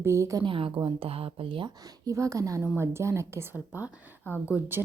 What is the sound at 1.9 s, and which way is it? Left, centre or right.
Speech, right.